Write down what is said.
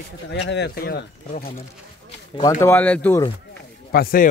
Allá se ve aquella roja, man. ¿Cuánto vale el tour? Paseo.